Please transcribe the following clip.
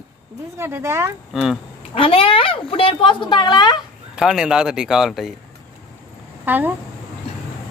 Biscuit ఇదా? అనే ఇప్పుడు నేను పోసుకుని తాగలా? కానీ నేను తాగుతా టీ కావాలంటే. తాగు.